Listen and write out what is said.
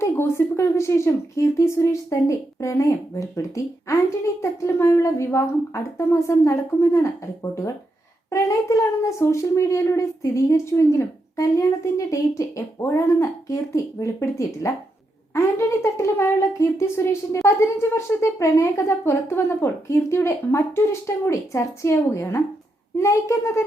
ഗോസിപ്പുകൾക്ക് ശേഷം കീർത്തി സുരേഷ് തന്റെ പ്രണയം വെളിപ്പെടുത്തി. ആന്റണി തട്ടിലുമായുള്ള വിവാഹം അടുത്ത മാസം നടക്കുമെന്നാണ് റിപ്പോർട്ടുകൾ. പ്രണയത്തിലാണെന്ന് സോഷ്യൽ മീഡിയയിലൂടെ സ്ഥിരീകരിച്ചുവെങ്കിലും കല്യാണത്തിന്റെ ഡേറ്റ് എപ്പോഴാണെന്ന് കീർത്തി വെളിപ്പെടുത്തിയിട്ടില്ല. ആന്റണി തട്ടിലുമായുള്ള കീർത്തി സുരേഷിന്റെ 15 വർഷത്തെ പ്രണയകഥ പുറത്തു വന്നപ്പോൾ കീർത്തിയുടെ മറ്റൊരിഷ്ടം കൂടി ചർച്ചയാവുകയാണ്. നൈക്ക് എന്ന.